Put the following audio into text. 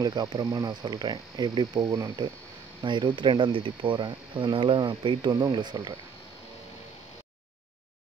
உங்களுக்கு அப்புறமா நான் சொல்கிறேன் எப்படி போகணுன்ட்டு. நான் 22ஆம் தேதி போகிறேன். அதனால் நான் போயிட்டு வந்து உங்களுக்கு சொல்கிறேன்.